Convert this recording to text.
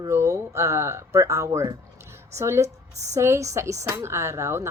Euro per hour. So let's say sa isang araw,